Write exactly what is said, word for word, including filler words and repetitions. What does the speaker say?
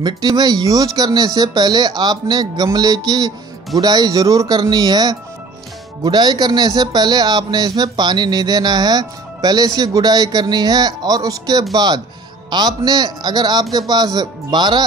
मिट्टी में यूज करने से पहले आपने गमले की गुडाई ज़रूर करनी है। गुडाई करने से पहले आपने इसमें पानी नहीं देना है, पहले इसकी गुडाई करनी है। और उसके बाद आपने, अगर आपके पास बारह।